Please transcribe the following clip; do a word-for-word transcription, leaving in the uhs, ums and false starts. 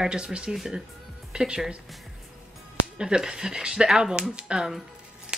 I just received the pictures of the, the picture, the albums. Um,